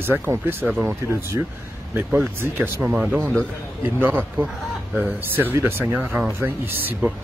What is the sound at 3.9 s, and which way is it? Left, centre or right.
Speech, right.